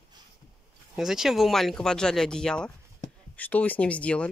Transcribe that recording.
Зачем вы у маленького отжали одеяло? Что вы с ним сделали?